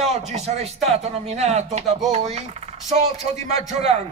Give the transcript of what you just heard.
Oggi sarei stato nominato da voi socio di maggioranza.